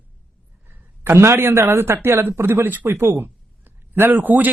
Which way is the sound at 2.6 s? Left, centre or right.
Right.